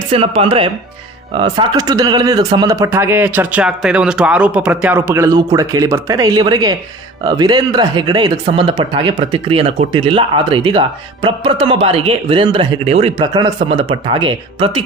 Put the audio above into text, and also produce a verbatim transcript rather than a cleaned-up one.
ಏನಪ್ಪಾ ಅಂದ್ರೆ ಆ, ಸಾಕಷ್ಟು ದಿನಗಳಿಂದ ಇದಕ್ಕೆ ಸಂಬಂಧಪಟ್ಟ ಹಾಗೆ ಚರ್ಚೆ ಆಗ್ತಾ ಇದೆ. ಒಂದಷ್ಟು ಆರೋಪ ಪ್ರತ್ಯಾರೋಪಗಳೆಲ್ಲವೂ ಕೂಡ ಕೇಳಿ ಬರ್ತಾ ಇದೆ. ಇಲ್ಲಿವರೆಗೆ ಆ, ವೀರೇಂದ್ರ ಹೆಗ್ಗಡೆ ಇದಕ್ಕೆ ಸಂಬಂಧಪಟ್ಟ ಹಾಗೆ ಪ್ರತಿಕ್ರಿಯೆಯನ್ನು ಕೊಟ್ಟಿರಲಿಲ್ಲ. ಆದರೆ ಇದೀಗ ಪ್ರಪ್ರಥಮ ಬಾರಿಗೆ ವೀರೇಂದ್ರ ಹೆಗ್ಗಡೆ ಅವರು ಈ ಪ್ರಕರಣಕ್ಕೆ ಸಂಬಂಧಪಟ್ಟ ಹಾಗೆ ಪ್ರತಿ.